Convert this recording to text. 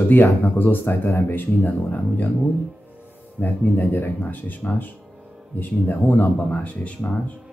A diáknak az osztályteremben is minden órán ugyanúgy, mert minden gyerek más és más, és minden hónapban más és más.